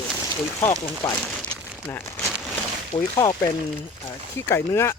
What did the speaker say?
ปุ๋ยคอกลงไป นะ ปุ๋ยคอกเป็นขี้ไก่เนื้อ